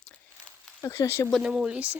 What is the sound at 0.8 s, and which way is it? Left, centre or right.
Speech, left.